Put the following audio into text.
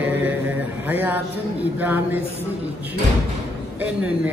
Hayatın idamesi için en önemli.